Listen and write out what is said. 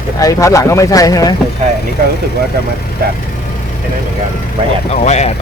ไอ part หลังก็ไม่ใช่ใช่ไหม ไม่ใช่ อันนี้ก็รู้สึกว่าจะมาจากไอ้นั่นเหมือนกันไวแอด อ๋อไวแอด.